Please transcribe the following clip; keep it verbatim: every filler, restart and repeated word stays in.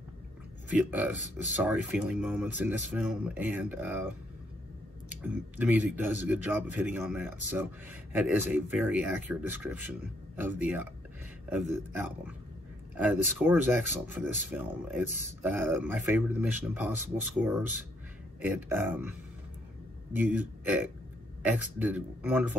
feel, uh, sorry feeling moments in this film, and uh, the music does a good job of hitting on that. So that is a very accurate description of the, uh, of the album. Uh, the score is excellent for this film. It's uh, my favorite of the Mission Impossible scores. It um, you it ex did a wonderful